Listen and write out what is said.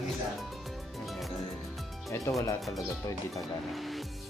Meron. Ito wala talaga to, hindi nagana.